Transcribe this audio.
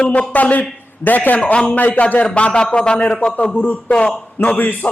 Muttalib. দেখেন অন্যায় কাজের বাধা প্রদানের কত গুরুত্ব নবী।